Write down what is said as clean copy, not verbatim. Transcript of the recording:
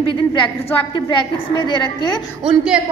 With in bracket, जो आपके brackets में दे रखे हैं उनके।